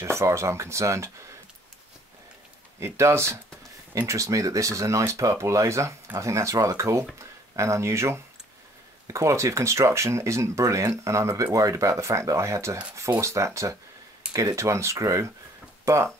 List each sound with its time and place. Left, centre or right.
0.0 s speech: right
2.8 s speech: right